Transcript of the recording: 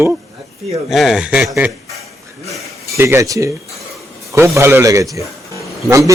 হ্যাঁ, ঠিক আছে, খুব ভালো লেগেছে। মাম্পি।